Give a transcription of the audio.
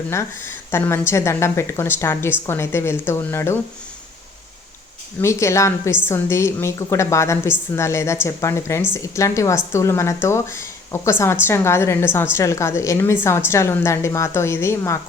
తను మంచిగా దండం పెట్టుకొని స్టార్ట్ చేసుకొని అయితే వెళ్తూ ఉన్నాడు. మీకు ఎలా అనిపిస్తుంది? మీకు కూడా బాధ అనిపిస్తుందా లేదా చెప్పండి ఫ్రెండ్స్. ఇట్లాంటి వస్తువులు మనతో ఒక్క సంవత్సరం కాదు, 2 సంవత్సరాలు కాదు, 8 సంవత్సరాలు ఉందండి మాతో ఇది. మాకు.